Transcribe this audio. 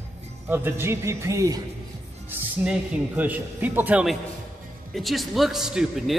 Of the GPP snaking push-up. People tell me, it just looks stupid, Neil.